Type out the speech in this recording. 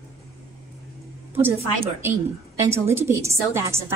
Put the fiber in, bend a little bit so that the